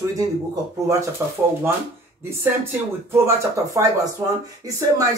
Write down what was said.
Reading the book of Proverbs chapter 4, 1. The same thing with Proverbs chapter 5 verse 1. He said, my